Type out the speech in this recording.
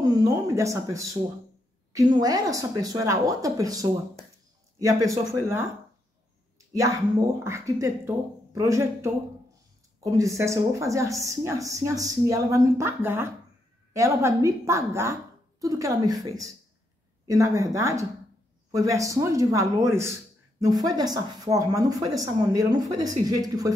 O nome dessa pessoa, que não era essa pessoa, era outra pessoa. E a pessoa foi lá e armou, arquitetou, projetou. Como dissesse, eu vou fazer assim, assim, assim, e ela vai me pagar. Ela vai me pagar tudo que ela me fez. E, na verdade, foi versões de valores. Não foi dessa forma, não foi dessa maneira, não foi desse jeito que foi.